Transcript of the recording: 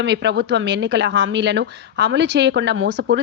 ప్రభుత్వం ఎన్నికల హామీలను అమలు చేయకుండా మోసపూరిత.